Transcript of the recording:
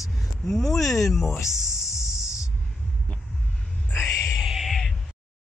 Mulmus.